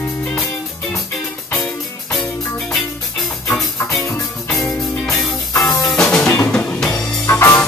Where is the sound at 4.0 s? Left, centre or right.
Left.